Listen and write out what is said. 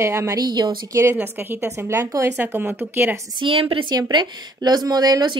amarillo, si quieres las cajitas en blanco, esa como tú quieras. Siempre, siempre los modelos.